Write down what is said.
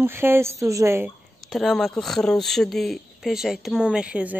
Хест уже. Трамаку хирӯз шудӣ, пешай ту мо мехезем.